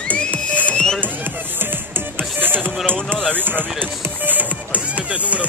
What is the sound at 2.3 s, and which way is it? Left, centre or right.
Music, right.